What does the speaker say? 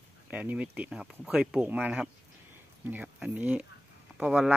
แบบนี้ไม่ติดนะครับ ผมเคยปลูกมานะครับ นี่ครับ อันนี้เพราะว่า